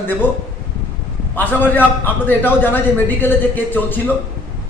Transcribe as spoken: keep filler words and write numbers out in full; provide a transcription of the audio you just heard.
দেব। পাশাপাশি আপনাদের এটাও জানা যে মেডিকেলে যে কেস চলছিল।